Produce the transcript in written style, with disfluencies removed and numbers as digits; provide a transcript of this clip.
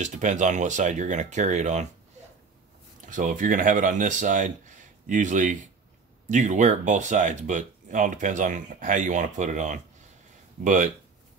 Just depends on what side you're going to carry it on. So if you're going to have it on this side, usually you could wear it both sides, but it all depends on how you want to put it on. But